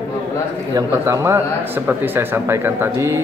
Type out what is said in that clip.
Yang pertama, seperti saya sampaikan tadi,